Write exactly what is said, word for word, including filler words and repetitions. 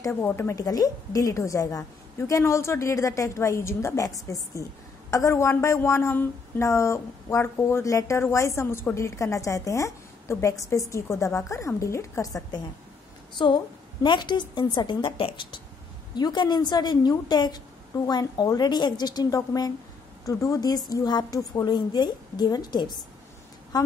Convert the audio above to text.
है वो automatically delete हो जाएगा। You can also delete the text by using the backspace key. अगर one by one हम वर्ड को लेटर वाइज हम उसको डिलीट करना चाहते हैं तो बैक स्पेस की को दबाकर हम डिलीट कर सकते हैं। So next is inserting the text. You can insert a new text to an already existing document. To do this you have to following the given steps. हम।